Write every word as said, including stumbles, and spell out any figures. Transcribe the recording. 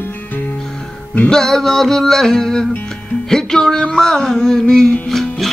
There's nothing left here to remind me. Just